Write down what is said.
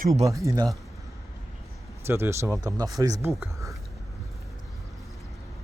YouTubach i na... Co ja to jeszcze mam tam? Na Facebookach.